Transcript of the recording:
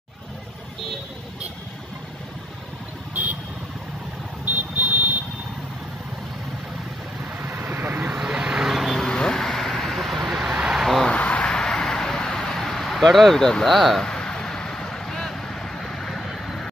ஆ, petrol இருக்கா அதில்?